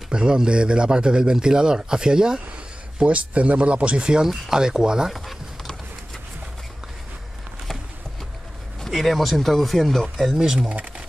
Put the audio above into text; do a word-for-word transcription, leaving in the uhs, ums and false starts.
perdón, de, de la parte del ventilador hacia allá, pues tendremos la posición adecuada. Iremos introduciendo el mismo